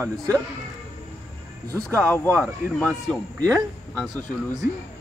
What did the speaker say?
Le seul, jusqu'à avoir une mention bien en sociologie.